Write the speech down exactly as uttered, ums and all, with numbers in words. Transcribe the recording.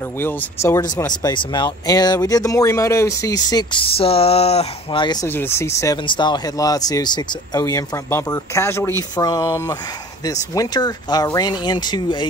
Wheels, so we're just going to space them out. And we did the Morimoto C six, uh, well, I guess those are the C seven style headlights, C oh six O E M front bumper. Casualty from this winter, uh, ran into a